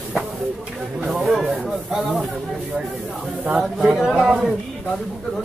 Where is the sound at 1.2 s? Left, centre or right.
Centre.